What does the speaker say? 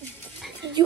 You